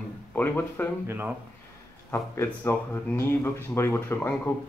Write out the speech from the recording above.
Bollywood-Film. Genau. Hab jetzt noch nie wirklich einen Bollywood-Film angeguckt.